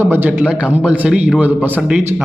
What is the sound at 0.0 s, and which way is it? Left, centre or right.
Speech, right.